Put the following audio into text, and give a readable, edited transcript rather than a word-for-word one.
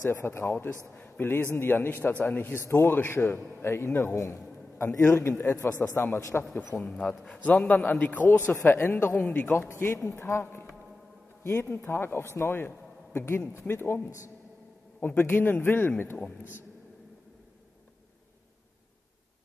Sehr vertraut ist. Wir lesen die ja nicht als eine historische Erinnerung an irgendetwas, das damals stattgefunden hat, sondern an die große Veränderung, die Gott jeden Tag, jeden Tag aufs Neue beginnt mit uns und beginnen will mit uns.